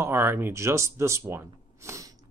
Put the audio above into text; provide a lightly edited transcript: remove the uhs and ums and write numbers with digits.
R, I mean just this one.